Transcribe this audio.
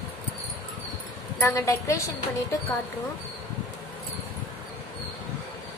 நாங்கள் டெக்கரேஷன் பண்ணிட்டு காட்டுறோம்.